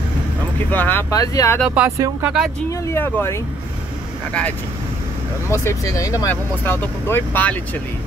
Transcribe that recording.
Vamos que vamos, rapaziada. Eu passei um cagadinho ali agora, hein? Cagadinho. Eu não mostrei pra vocês ainda, mas vou mostrar. Eu tô com dois pallets ali.